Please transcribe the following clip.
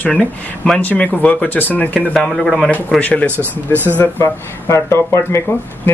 చూడండి, మంచి మీకు వర్క్ వచ్చేస్తుంది. కింద దామలో కూడా మనకు క్రోషియా లేస్ వస్తుంది. This is the top part మీకు.